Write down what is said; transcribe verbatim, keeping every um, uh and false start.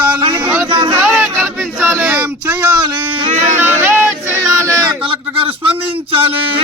కల్పించాలి, కల్పించాలి. ఏం చేయాలి? చేయాలి, చేయాలి. కలెక్టర్ గారు స్పందించాలి.